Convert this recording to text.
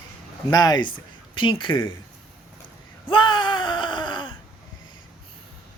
Nice. Pink. 와!